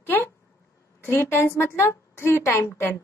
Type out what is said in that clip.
ठीक है, 3 टेंस मतलब 3 टाइम 10।